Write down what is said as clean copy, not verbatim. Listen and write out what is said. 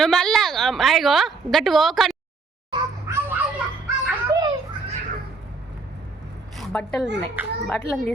మళ్ళా అయ్యో గట్టు పోక. బట్టలు ఉన్నాయి, బట్టలు.